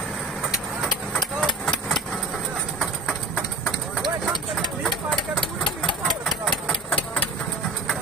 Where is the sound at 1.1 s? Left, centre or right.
Centre.